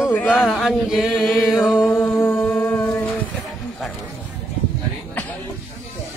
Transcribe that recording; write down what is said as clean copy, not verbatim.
Anje ho.